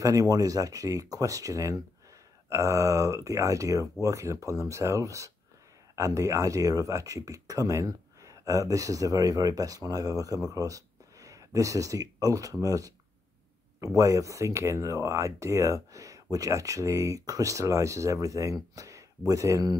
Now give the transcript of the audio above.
If anyone is actually questioning the idea of working upon themselves and the idea of actually becoming, this is the very, very best one I've ever come across. This is the ultimate way of thinking or idea which actually crystallizes everything within.